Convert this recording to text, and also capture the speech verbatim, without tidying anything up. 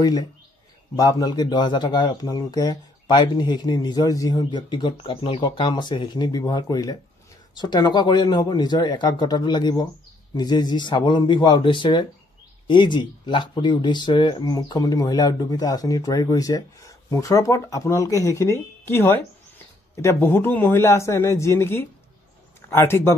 কৰিলে বা আপোনালোকে দহ হাজাৰ টকা আপোনালোকে পাই পিনি সেইখিনি নিজৰ যি ব্যক্তিগত আপোনালোকৰ কাম আছে সেইখিনি ব্যৱহাৰ কৰিলে। চ' তেনেকুৱা কৰিলে নহ'ব, নিজৰ একাগ্ৰতাটো লাগিব। নিজে যি স্বাৱলম্বী হোৱা উদ্দেশ্যেৰে এই যি লাখপতি উদ্দেশ্যেৰে মুখ্যমন্ত্ৰী মহিলা উদ্যমিতা আঁচনি তৈয়াৰ কৰিছে, মুঠৰ ওপৰত আপোনালোকে সেইখিনি কি হয়, এতিয়া বহুতো মহিলা আছে এনে যিয়ে নেকি আৰ্থিকভাৱে।